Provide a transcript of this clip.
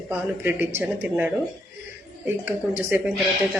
పాలు బ్రెడ్ ఇచ్చాను, తిన్నాడు. ఇంకా కొంచెం సేపు అయిన తర్వాత అయితే.